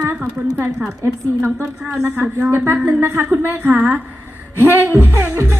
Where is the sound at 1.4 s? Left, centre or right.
Right.